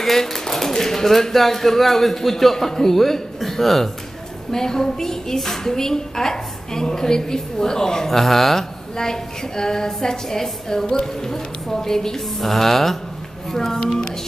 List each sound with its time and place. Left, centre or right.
0.0 s a man's voice: centre
4.5 s a woman's voice: left
8.1 s speech: centre
8.9 s a woman's voice: centre